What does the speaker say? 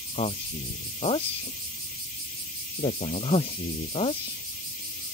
ゴシゴシ。ひろちゃんゴシゴシ。